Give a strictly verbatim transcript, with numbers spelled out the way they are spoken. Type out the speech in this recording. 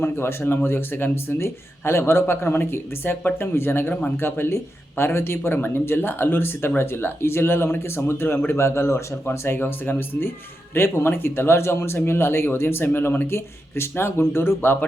మనకి వర్షాలు నమోదు వ్యవస్థ కనిపిస్తుంది. అలాగే మరో పక్కన మనకి విశాఖపట్నం, విజయనగరం, అనకాపల్లి, పార్వతీపురం మన్యం జిల్లా, అల్లూరి సీతారామరాజు జిల్లా ఈ జిల్లాలో మనకి సముద్ర వెంబడి భాగాల్లో వర్షాలు కొనసాగే అవస్థ కనిపిస్తుంది. రేపు మనకి తెల్లవారుజామున సమయంలో అలాగే ఉదయం సమయంలో మనకి కృష్ణా, గుంటూరు, బాపట్ల.